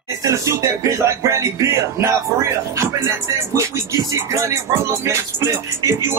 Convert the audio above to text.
Still shoot that bitch like Bradley Beal. Nah, for real. Hopping out that whip, we get shit done and roll 'em in a split. If you